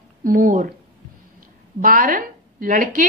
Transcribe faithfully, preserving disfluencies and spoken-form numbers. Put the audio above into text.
मोर। बारन लड़के।